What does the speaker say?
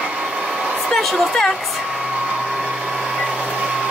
Special effects.